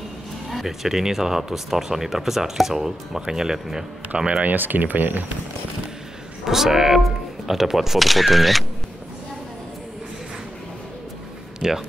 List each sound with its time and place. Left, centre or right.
0.5 s speech: centre
4.6 s speech: right
6.4 s speech: centre
11.6 s speech: centre